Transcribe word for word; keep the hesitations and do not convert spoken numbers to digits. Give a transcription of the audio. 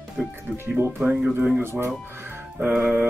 The, the keyboard playing you're doing as well. Uh,